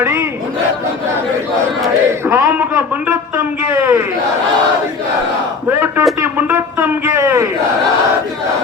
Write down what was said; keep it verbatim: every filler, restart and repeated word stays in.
ಕಾಮುಕ ಮುನಿರತ್ನಂಗೆ, four twenty ಮುನಿರತ್ನಂಗೆ.